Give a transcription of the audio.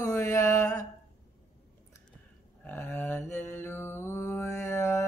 Hallelujah.